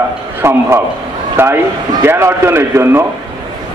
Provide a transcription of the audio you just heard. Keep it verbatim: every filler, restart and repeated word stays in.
সম্ভব। তাই জ্ঞান অর্জনের জন্য।